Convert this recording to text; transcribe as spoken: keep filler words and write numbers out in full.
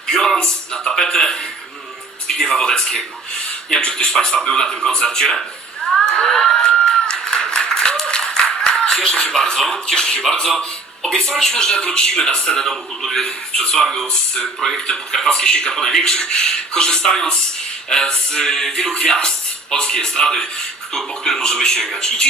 Biorąc na tapetę mm, Zbigniewa Wodeckiego. Nie wiem, czy ktoś z Państwa był na tym koncercie. Cieszę się bardzo, cieszę się bardzo. Obiecaliśmy, że wrócimy na scenę Domu Kultury w Przecławiu z projektem Podkarpackie Sięga po Największych, korzystając e, z wielu gwiazd polskiej estrady, po które możemy sięgać. I dziś